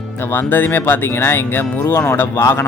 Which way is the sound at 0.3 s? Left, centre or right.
Left.